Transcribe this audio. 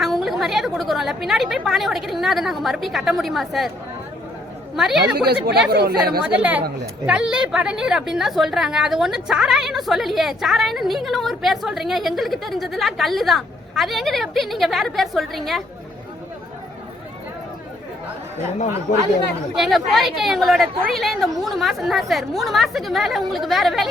நாங்க உங்களுக்கு மரியாதை கொடுக்குறோம்ல, பின்னாடி போய் பானை உடைக்கிறீங்கன்னா அதை நாங்க மறுபடியும் கட்ட முடியுமா சார்? மரியாதை கொடுத்து பேசுங்க சார். முதல்ல கல்லு பதநீர் அப்படின்னு தான் சொல்றாங்க. அது ஒண்ணு சாராயம்னு சொல்லலையே. சாராயம்னு நீங்களும் ஒரு பேர் சொல்றீங்க, எங்களுக்கு தெரிஞ்சதெல்லாம் கல்லு தான். அது எங்க எப்படி நீங்க வேற பேர் சொல்றீங்க? எங்க கோரிக்கை, எங்களோட தொழிலே இந்த 3 மாசம் தான் சார். 3 மாசத்துக்கு மேல உங்களுக்கு வேற வேலை.